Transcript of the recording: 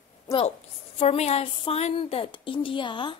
Well, for me, I find that India.